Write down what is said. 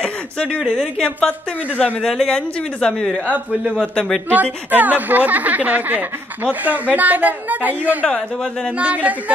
So ഡ്യൂഡി, എനിക്ക് ഞാൻ 10 minute സമയം തരാം, അല്ലെങ്കിൽ 5 മിനിറ്റ് സമയം വരും. ആ പുല്ല് മൊത്തം വെട്ടിട്ട് എന്നെ ബോധിപ്പിക്കണം. ഓക്കെ, മൊത്തം വെട്ടണ കൈ കൊണ്ടോ അതുപോലെ തന്നെ എന്തെങ്കിലും.